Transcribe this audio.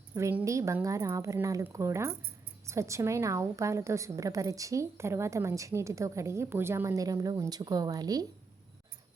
వెండి బంగారు ఆభరణాలు కూడా స్వచ్ఛమైన ఆవు పాలతో శుభ్రపరిచి తర్వాత మంచినీటితో కడిగి పూజా మందిరంలో ఉంచుకోవాలి.